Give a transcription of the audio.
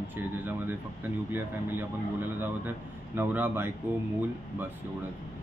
ज्याच्यामध्ये फक्त nuclear family आपण बोलायला जावं तर नवरा, बायको, मूल, बस एवढंच.